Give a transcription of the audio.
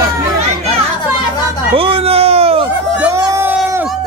1, 2.